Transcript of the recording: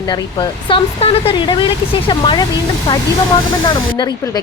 മുന്നറിയിപ്പ്. സംസ്ഥാനത്ത് ഇടവേളയ്ക്ക് ശേഷം മഴ വീണ്ടും സജീവമാകുമെന്നാണ് മുന്നറിയിപ്പിൽ.